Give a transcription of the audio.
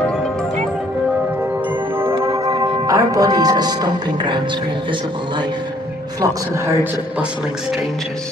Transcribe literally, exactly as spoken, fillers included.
Our bodies are stomping grounds for invisible life, flocks and herds of bustling strangers.